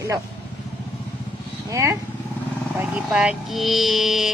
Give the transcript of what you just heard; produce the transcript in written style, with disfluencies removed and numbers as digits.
Elok. Ya. Pagi-pagi.